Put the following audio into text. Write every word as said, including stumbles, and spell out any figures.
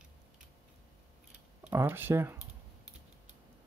Арси.